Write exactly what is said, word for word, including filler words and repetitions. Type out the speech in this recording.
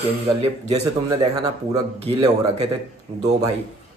Change कर लिए। जैसे तुमने देखा ना पूरा गीले हो रखे थे दो भाई।